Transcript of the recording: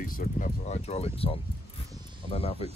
So I can have the hydraulics on and then have it.